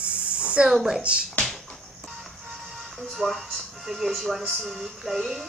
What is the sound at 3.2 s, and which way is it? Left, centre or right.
Speech, centre.